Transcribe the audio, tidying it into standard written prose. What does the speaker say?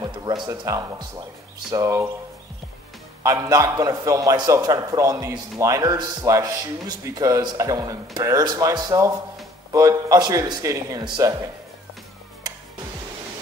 What the rest of the town looks like. So I'm not going to film myself trying to put on these liners slash shoes because I don't want to embarrass myself, but I'll show you the skating here in a second.